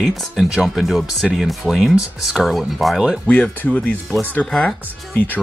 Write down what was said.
And jump into Obsidian Flames, Scarlet and Violet. We have two of these blister packs featuring